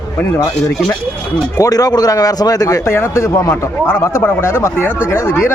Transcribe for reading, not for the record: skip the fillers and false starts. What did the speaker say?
பண்ணிட்டு வரோம் இது வரைக்குமே. கோடி ரூபா கொடுக்குறாங்க வேற சமுதாயத்துக்கு. மற்ற இனத்துக்கு போக மாட்டோம். ஆனால் வருத்தப்படக்கூடாது, மற்ற இனத்துக்கு கிடையாது. வீர.